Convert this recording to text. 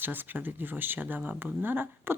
Sprawiedliwości Adama Bodnara.